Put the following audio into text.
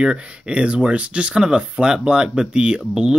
Here is where it's just kind of a flat black, but the blue.